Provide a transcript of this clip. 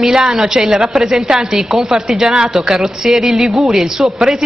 Milano c'è il rappresentante di Confartigianato Carrozzieri Liguria, il suo presidente.